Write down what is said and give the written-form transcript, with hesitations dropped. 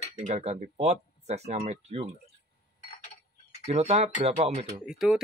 Tinggal ganti pot, size-nya medium. Kinota berapa Om Edo? Itu